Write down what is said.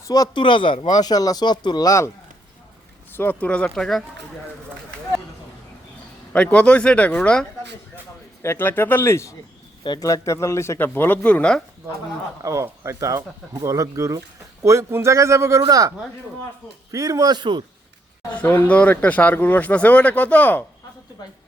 74,000, মাশাআল্লাহ, 74 লাল, 74,000 টাকা। ভাই কত হয়েছে এটা গরুটা? 1,43,000, 1,43,000। একটা বলদ গরু না? ও হয়তো বলদ গরু। কই কোন জায়গায় যাবে গরুটা? পীর মহসুর। সুন্দর একটা ষাঁড় গরু আসতেছে। ওইটা কত?